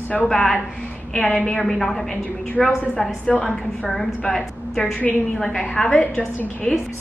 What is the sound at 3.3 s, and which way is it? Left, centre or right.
Speech, left.